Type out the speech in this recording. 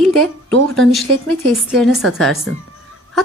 De doğrudan işletme tesislerine satarsın.